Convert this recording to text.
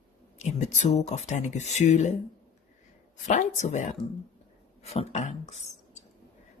In Bezug auf deine Gefühle, frei zu werden von Angst,